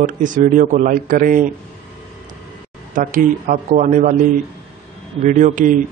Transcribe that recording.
और इस वीडियो को लाइक करें ताकि आपको आने वाली वीडियो की।